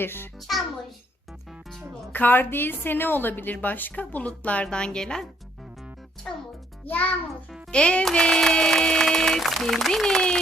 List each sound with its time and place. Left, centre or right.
0.0 s a child's voice: left
0.3 s a child's voice: centre
2.1 s a woman's voice: left
4.6 s music: centre
6.3 s music: centre
6.8 s a woman's voice: left
7.7 s music: centre